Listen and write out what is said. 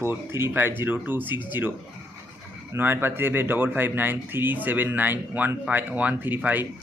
4350260। নয়ের পাত্রী দেবে 55937915135।